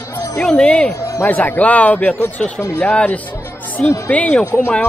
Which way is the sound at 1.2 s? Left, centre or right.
Left.